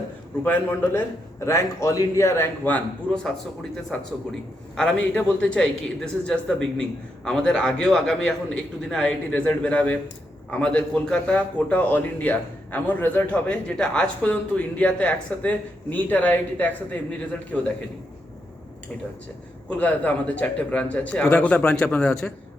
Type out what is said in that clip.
রূপায়ণ মণ্ডলের rank all India rank 1, পুরো 720-তে 720। আর আমি এটা বলতে চাই কি, this is just the beginning. আমাদের আগেও আগামী এখন একটু দিনে আইআইটি রেজাল্ট বেরাবে। আমাদের কলকাতা, কোটা, অল ইন্ডিয়া এমন রেজাল্ট হবে যেটা আজ পর্যন্ত ইন্ডিয়াতে একসাথে নিট আর আইআইটিতে একসাথে এমনি রেজাল্ট কেউ দেখেনি। এটা হচ্ছে কলকাতাতে আমাদের চারটে ব্রাঞ্চ আছে। কোথায় কোথায় ব্রাঞ্চ আপনাদের আছে?